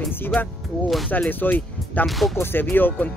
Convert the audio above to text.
Ofensiva. Hugo González hoy tampoco se vio con